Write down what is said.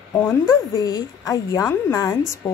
On the way, a young man spoke.